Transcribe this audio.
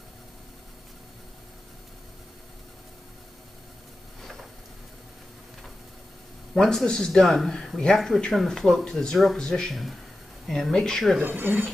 Once this is done, we have to return the float to the zero position and make sure that the indicator